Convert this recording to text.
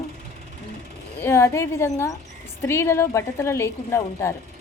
అదేవిధంగా స్త్రీలలో బట్టతల లేకుండా ఉంటారు.